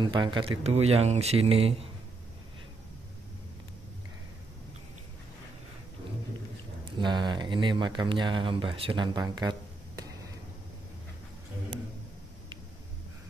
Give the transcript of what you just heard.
Pangkat itu yang sini. Nah, ini makamnya Mbah Sunan Pangkat.